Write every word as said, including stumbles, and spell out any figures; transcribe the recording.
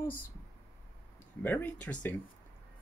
Very interesting.